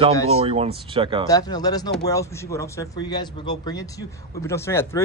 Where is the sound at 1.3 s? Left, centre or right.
Centre.